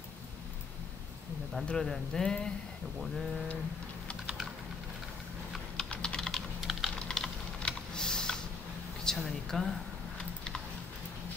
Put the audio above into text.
만들어야 되는데 요거는 귀찮으니까.